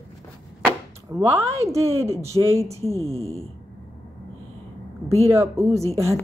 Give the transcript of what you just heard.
Why did JT beat up Uzi at